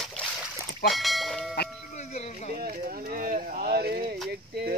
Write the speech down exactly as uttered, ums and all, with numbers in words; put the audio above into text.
ஆறு எட்டு.